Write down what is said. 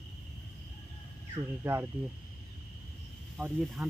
इसे भी गाड़ दिए। और ये धान।